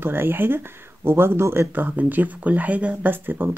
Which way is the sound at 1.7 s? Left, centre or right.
Right.